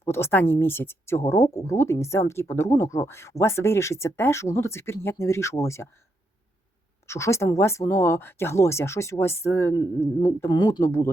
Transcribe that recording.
От останній місяць цього року, грудень, це вам такий подарунок, що у вас вирішиться те, що воно до цих пір ніяк не вирішувалося. Що щось там у вас воно тяглося, щось у вас ну, там мутно було.